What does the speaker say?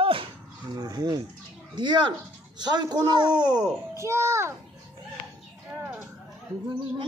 Diyan, sai kono o.